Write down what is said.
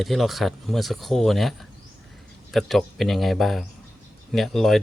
ที่เราขัดเมื่อสักครู่เนี้ย กระจกเป็นยังไงบ้าง เนี่ยรอย